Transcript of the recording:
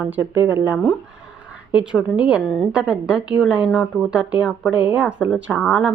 అని చెప్పి వెళ్ళాము. ఇది చూడండి ఎంత పెద్ద క్యూ లైన్, 2:30 అప్పుడే అసలు చాలా.